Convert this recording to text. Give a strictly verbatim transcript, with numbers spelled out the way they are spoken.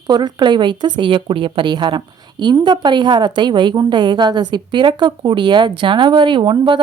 பொருட்களை வைத்து செய்யக்கூடிய பரிகாரம். இந்த பரிகாரத்தை வைகுண்ட ஏகாதசி பிறக்கக்கூடிய ஜனவரி ஒன்பதாம்.